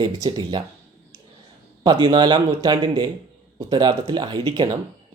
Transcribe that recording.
ലഭിച്ചിട്ടില്ല. 14-ാം നൂറ്റാണ്ടിന്റെ ഉത്തരാർദ്ധത്തിൽ ആയിരിക്കണം.